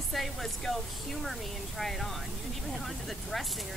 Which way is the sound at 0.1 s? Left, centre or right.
Centre.